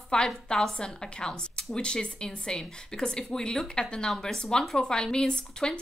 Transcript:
5,000 accounts, which is insane, because if we look at the numbers, one profile means 20